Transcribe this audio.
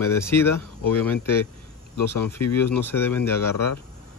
Humedecida. Obviamente los anfibios no se deben de agarrar.